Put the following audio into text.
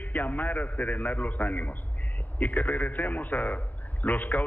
Llamar a serenar los ánimos y que regresemos a los cauces.